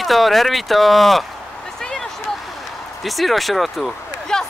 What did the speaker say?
To, nerví to! Ty jsi do šrotu. Ty jsi do šrotu. Já.